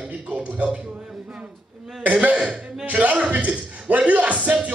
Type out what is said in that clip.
You need God to help you. Amen. Amen. Should I repeat it? When you accept your